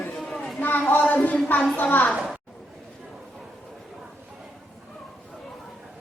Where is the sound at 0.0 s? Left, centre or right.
Centre.